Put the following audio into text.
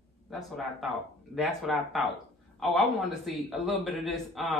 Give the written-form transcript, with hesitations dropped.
That's what I thought. That's what I thought. Oh, I wanted to see a little bit of this.